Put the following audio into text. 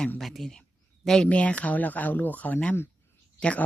งบัดนี้ได้แม่เขาแล้วก็เอาลูกเขานำ จักเอ